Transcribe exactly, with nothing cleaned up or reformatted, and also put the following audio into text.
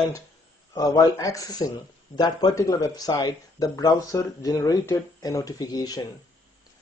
And uh, while accessing that particular website, the browser generated a notification.